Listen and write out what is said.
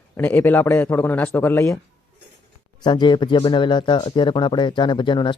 અને એ પહેલાં આપણે થોડો ઘણો નાસ્તો કરી લઈએ. સાંજે ભજીયા બનાવેલા હતા, અત્યારે પણ આપણે ચા અને ભજીયાનો નાસ્તો.